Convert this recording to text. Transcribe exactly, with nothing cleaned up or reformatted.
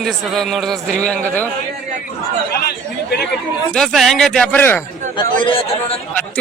ದಿವಸ ಅದಾವ ನೋಡಿ ದೋಸ್ತ, ಇವು ಹೆಂಗದವು ದೋಸ್ತ? ಹೆಂಗೈತಿ ವ್ಯಾಪಾರ? ಹತ್ತು.